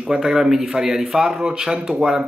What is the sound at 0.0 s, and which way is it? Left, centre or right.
Speech, centre.